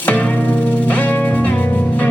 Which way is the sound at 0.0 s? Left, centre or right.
Left.